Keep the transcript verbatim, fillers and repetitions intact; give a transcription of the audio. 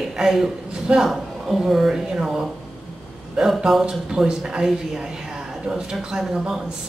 I fell over, you know, a, a bout of poison ivy I had after climbing a mountain.